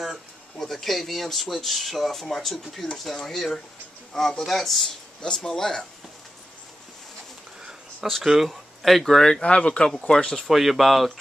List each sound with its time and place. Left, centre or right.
0.6 s speech: centre
5.2 s speech: centre
8.1 s speech: centre
10.5 s speech: centre